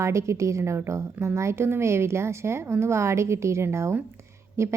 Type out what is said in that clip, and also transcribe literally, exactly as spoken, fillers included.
വാടി കിട്ടിയിട്ടുണ്ടാവും കേട്ടോ. നന്നായിട്ടൊന്നും വേവില്ല, പക്ഷേ ഒന്ന് വാടി കിട്ടിയിട്ടുണ്ടാവും. ഇനിയിപ്പോൾ.